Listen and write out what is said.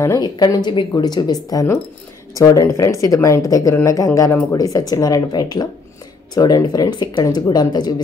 ఇక్కడ నుంచి మీకు గుడి చూపిస్తాను చూడండి ఫ్రెండ్స్. ఇది మా ఇంటి దగ్గర ఉన్న గంగానమ్మ గుడి సత్యనారాయణపేటలో. చూడండి ఫ్రెండ్స్, ఇక్కడ నుంచి గుడి అంతా చూపిస్తాను.